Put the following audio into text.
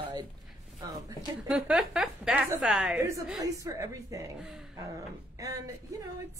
Backside. There's a place for everything. And, you know, it's.